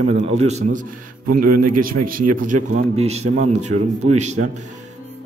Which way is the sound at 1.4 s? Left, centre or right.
Right.